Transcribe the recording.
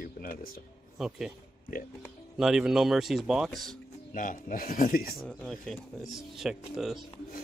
But none of this stuff. Okay. Yeah. Not even No Mercy's box? Nah, none of these. Okay, let's check this.